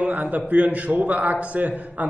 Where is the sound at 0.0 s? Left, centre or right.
Right.